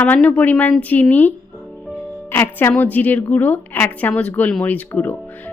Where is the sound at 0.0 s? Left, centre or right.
Centre.